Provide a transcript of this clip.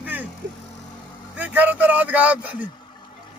ती खरं तर आज गायब झाली.